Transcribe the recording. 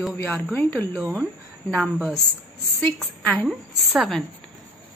We are going to learn numbers 6 and 7.